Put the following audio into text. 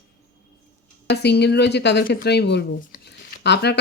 Single রয়েছে তাদের ক্ষেত্রে আমি বলবো, আপনার।